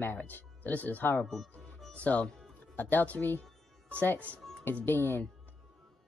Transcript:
Marriage. So this is horrible. So adultery, sex is being